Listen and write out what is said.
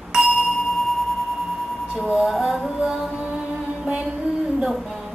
Chùa Hương bên đục.